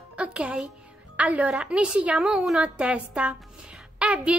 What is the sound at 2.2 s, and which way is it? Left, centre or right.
A woman's voice, centre.